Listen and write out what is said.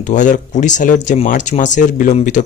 2020 সালের যে মার্চ মাসের বিলম্বিত।